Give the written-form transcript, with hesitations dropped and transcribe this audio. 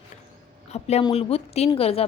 आपल्या मूलभूत तीन गरजा.